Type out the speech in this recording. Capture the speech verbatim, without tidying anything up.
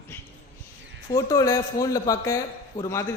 ஃபோட்டோவில் ஃபோனில் பார்க்க ஒரு மாதிரி.